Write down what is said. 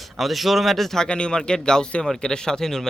আমাদের showroom address Dhaka new market, Gausia মার্কেটের সাথে নূর।